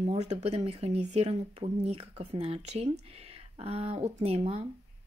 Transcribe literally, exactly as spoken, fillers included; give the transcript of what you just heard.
Може да бъде механизирано по никакъв начин. А, отнема